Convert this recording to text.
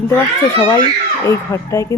শুনতে পাচ্ছ সবাই? এই ঘরটায়।